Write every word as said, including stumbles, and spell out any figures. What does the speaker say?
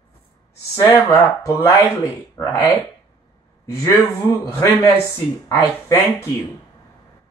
Server politely, right? Je vous remercie. I thank you.